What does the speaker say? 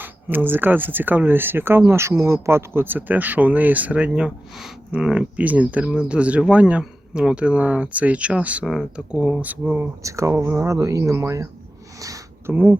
Зацікавленість, яка в нашому випадку, це те, що в неї середньо пізній термін дозрівання. От, і на цей час такого особливо цікавого винограду і немає. Тому